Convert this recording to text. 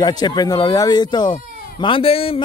Chepe no lo había visto. Manden.